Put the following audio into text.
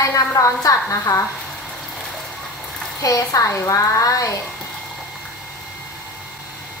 น้ำร้อนจัดนะคะ เทใส่ไว้